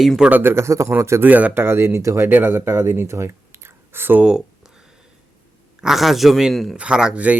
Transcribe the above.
ইম্পোর্টারদের কাছে তখন হচ্ছে 2000 টাকা দিয়ে নিতে হয়, 1500 টাকা দিয়ে নিতে হয়। সো আকাশ জমিন ফারাক। যেই